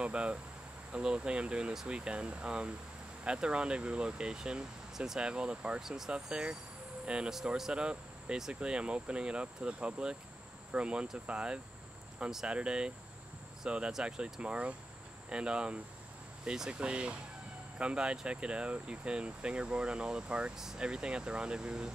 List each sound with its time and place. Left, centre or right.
0.0 s speech: right
5.3 s speech: right
5.8 s speech: centre
6.1 s speech: centre